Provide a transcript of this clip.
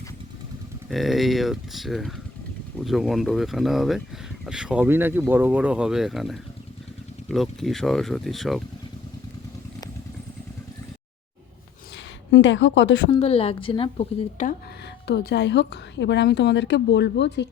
এই হচ্ছে পুজো মণ্ডপ এখানে হবে। আর সবই নাকি বড় বড় হবে এখানে, লক্ষ্মী সরস্বতী সব। দেখো কত সুন্দর লাগছে না প্রকৃতিটা। তো যাই হোক, এবার আমি তোমাদেরকে বলবো যে।